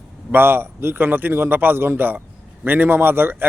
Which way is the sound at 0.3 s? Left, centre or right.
Right.